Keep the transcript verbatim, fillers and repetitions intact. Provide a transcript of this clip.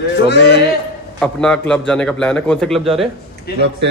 तो अभी अपना क्लब जाने का प्लान है। कौन से क्लब जा रहे हैं? क्लब।